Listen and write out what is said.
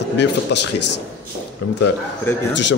الطبيب في التشخيص، فهمت؟